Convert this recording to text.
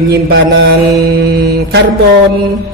Penyimpanan karbon.